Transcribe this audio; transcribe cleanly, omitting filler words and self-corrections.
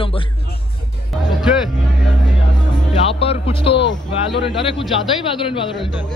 Number. Okay, यहाँ पर कुछ तो वैलोरेंट, अरे कुछ ज़्यादा ही वैलोरेंट है।